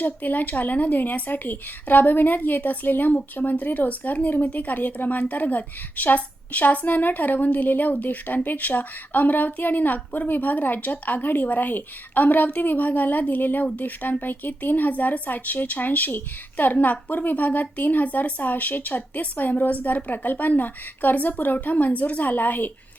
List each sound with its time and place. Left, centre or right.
0.0 s speech: left